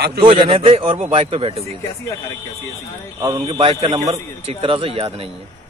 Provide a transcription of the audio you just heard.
दो जने थे और वो बाइक पे बैठे हुए थे और उनकी बाइक का नंबर ठीक तरह से याद नहीं है।